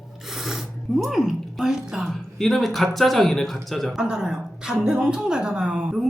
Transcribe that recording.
맛있다. 이름이 갓짜장이네, 갓짜장. 안 달아요. 단 데는 엄청 달잖아요. 너무.